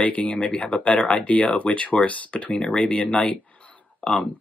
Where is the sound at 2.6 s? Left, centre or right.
Left.